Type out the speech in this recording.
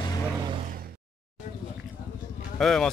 এই।